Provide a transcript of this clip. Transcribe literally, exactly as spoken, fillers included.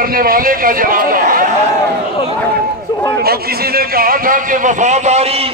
करने वाले का जनाजा। और किसी ने कहा था कि वफादारी।